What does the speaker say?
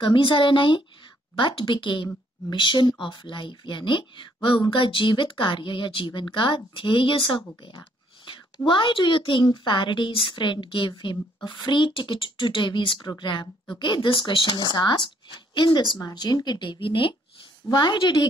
कमी झालं नाही, but became mission of life, यानी वह उनका जीवित कार्य या जीवन का ध्येय सा हो गया। Why do you think Faraday's friend gave him a free ticket to Davy's program? Okay, this question is asked in this margin कि डेवी ने why did he